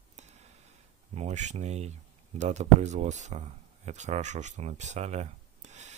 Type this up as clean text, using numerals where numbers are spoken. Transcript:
Мощный. Дата производства. Это хорошо, что написали.